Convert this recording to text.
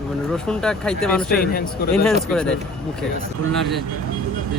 মানে রসুনটা খাইতে মানুষের enhance করে দেয় এনহ্যান্স করে দেয় মুখে। খুলনার যে।